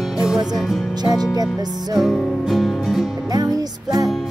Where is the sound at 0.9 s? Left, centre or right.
Right.